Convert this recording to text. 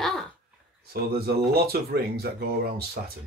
So there's a lot of rings that go around Saturn.